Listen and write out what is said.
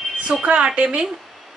सूखा आटे में।